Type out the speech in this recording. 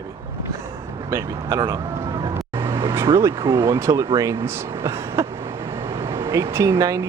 Maybe, I don't know. Looks really cool until it rains. 1890.